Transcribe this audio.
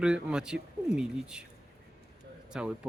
Ma ci umilić cały